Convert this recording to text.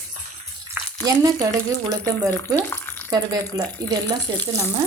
எண்ணெய், கடுகு, உளுத்தம்பருப்பு, கருவேப்பிலை இதெல்லாம் சேர்த்து நம்ம.